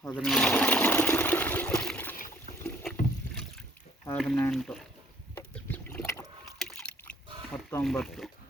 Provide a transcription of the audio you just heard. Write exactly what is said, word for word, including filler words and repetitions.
ಹದಿನೇಳು, ಹದಿನೆಂಟು, ಹತ್ತೊಂಬತ್ತು.